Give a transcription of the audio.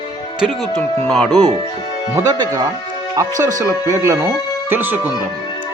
తిరుగుతుంటున్నాడు. మొదటగా అప్సరసల పేర్లను తెలుసుకుందాం.